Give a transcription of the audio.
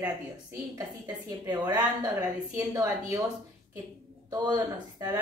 A Dios, ¿sí? En casita siempre orando, agradeciendo a Dios que todo nos está dando.